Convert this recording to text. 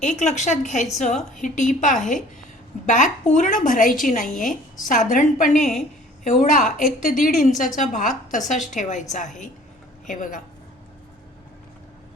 एक लक्षात घ्यायचं, ही टीप आहे, बॅग पूर्ण भरायची नाही आहे. साधारणपणे एवढा 1 ते 1.5 इंचाचा भाग तसाच ठेवायचा आहे. हे बघा.